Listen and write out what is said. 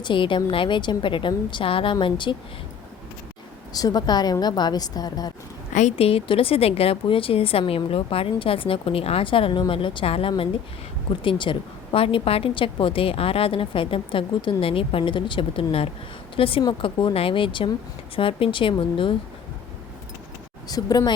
చేయడం, నైవేద్యం పెట్టడం చాలా మంచి శుభకార్యంగా భావిస్తారు. అయితే తులసి దగ్గర పూజ చేసే సమయంలో పాటించాల్సిన కొన్ని ఆచారాలను మనలో చాలామంది గుర్తించరు. వాటిని పాటించకపోతే ఆరాధన ఫలితం తగ్గుతుందని పండితులు చెబుతున్నారు. తులసి మొక్కకు నైవేద్యం సమర్పించే ముందు శుభ్రమైన.